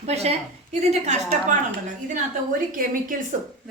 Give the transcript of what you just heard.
പക്ഷേ ഇതിന്റെ കഷ്ടപ്പാടുണ്ടല്ലോ, ഇതിനകത്ത് ഒരു കെമിക്കൽസും.